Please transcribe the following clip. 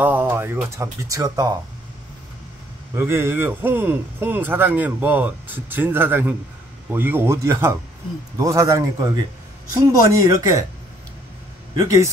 아, 이거 참 미치겠다. 여기 이게 홍 사장님, 뭐 진 사장님, 뭐 이거 어디야? 노 사장님 거 여기 순번이 이렇게 있어.